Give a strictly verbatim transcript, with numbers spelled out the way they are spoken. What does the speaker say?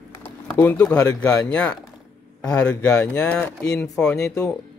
Untuk harganya, harganya infonya itu.